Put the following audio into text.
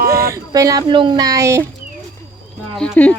ไปรับลุงใน น่ารักมาก